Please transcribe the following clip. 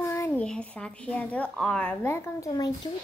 ये है साक्षी यादव और welcome to my.